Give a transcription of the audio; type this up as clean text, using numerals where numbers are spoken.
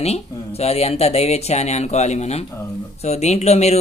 So అది అంతా దైవేచ్ఛ అని అనుకోవాలి మనం. సో దీంట్లో మీరు.